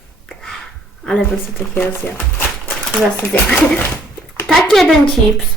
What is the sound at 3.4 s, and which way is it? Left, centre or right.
Speech, left.